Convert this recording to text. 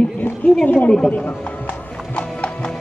Yverdon-les-Bains.